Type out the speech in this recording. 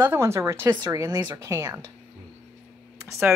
Other ones are rotisserie and these are canned. So